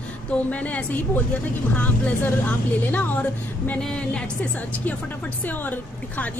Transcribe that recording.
तो मैंने ऐसे ही बोल दिया था कि हाँ ब्लेज़र आप ले लेना, और मैंने नेट से सर्च किया फटाफट से और दिखा दिया।